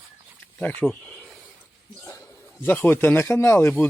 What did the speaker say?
Так що заходьте на канал і буде.